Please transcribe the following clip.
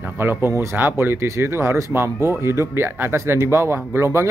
Nah, kalau pengusaha, politisi itu harus mampu hidup di atas dan di bawah. Gelombangnya.